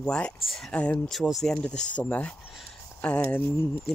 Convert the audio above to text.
Wet towards the end of the summer. You